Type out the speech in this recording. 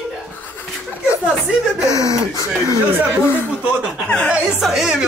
Por que tá assim, bebê? Isso aí. Deus é bom o tempo todo. É isso aí, meu.